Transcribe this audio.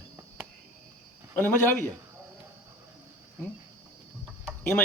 અને મજા આવી જાય. એમાં.